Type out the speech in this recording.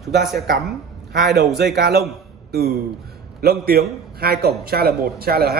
Chúng ta sẽ cắm hai đầu dây ca lông từ lông tiếng hai cổng channel 1, channel 2.